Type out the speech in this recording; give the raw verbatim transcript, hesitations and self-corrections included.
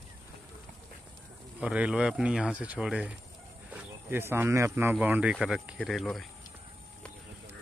और रेलवे अपनी यहाँ से छोड़े है। ये सामने अपना बाउंड्री कर रखी है रेलवे।